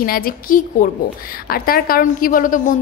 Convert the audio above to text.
না যে কি করব। আর তার কারণ কি বলো তো?